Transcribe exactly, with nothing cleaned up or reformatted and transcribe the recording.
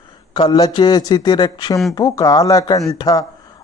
కళ్ళచేసితి రక్షింపు కాలకంఠ.